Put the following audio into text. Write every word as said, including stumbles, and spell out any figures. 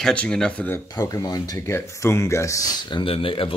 Catching enough of the Pokemon to get Foongus, and then they evolve.